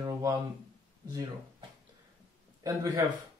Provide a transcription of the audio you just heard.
0 1 0. And we have